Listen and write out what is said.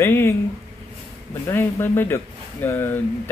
Mình mới được.